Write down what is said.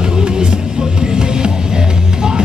Losing, but